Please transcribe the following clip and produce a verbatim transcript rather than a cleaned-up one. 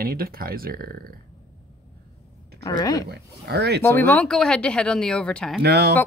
Danny DeKeyser. All right. All right. so Well, we won't go head to head on the overtime. No. But